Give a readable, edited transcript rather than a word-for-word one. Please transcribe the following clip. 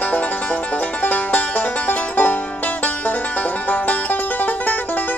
(no speech)